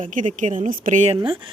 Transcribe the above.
ಇದಕ್ಕೆ ನಾನು ಸ್ಪ್ರೇಯನ್ನು.